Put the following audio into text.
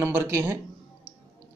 Number के हैं।